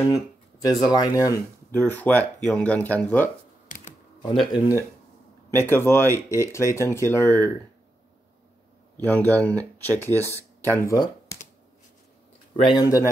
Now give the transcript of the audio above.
Vesalainen, deux fois Young Gun Canva. On a une McAvoy et Clayton Keller Young Gun Checklist Canva. Ryan.